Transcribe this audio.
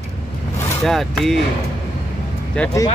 Jadi.